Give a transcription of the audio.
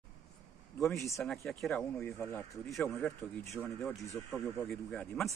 Due amici stanno a chiacchierare, uno gli fa l'altro, dice: oh, ma certo che i giovani di oggi sono proprio poco educati, ma non